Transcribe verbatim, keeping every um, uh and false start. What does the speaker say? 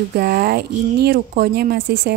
Juga ini rukonya masih sewa.